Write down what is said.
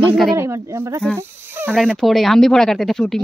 मन करेगा। हाँ, हम रखने फोड़े, हम भी फोड़ा करते थे फ्रूटी।